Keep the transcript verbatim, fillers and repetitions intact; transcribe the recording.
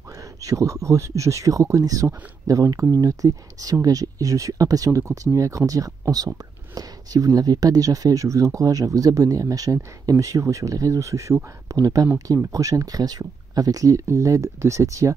Je suis, re- je suis reconnaissant d'avoir une communauté si engagée et je suis impatient de continuer à grandir ensemble. Si vous ne l'avez pas déjà fait, je vous encourage à vous abonner à ma chaîne et me suivre sur les réseaux sociaux pour ne pas manquer mes prochaines créations. Avec l'aide de cette I A,